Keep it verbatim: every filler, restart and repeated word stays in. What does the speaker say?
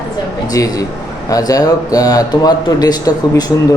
যাবে। জি জি। আর যাই হোক, আহ, তোমার তো ড্রেসটা খুবই সুন্দর।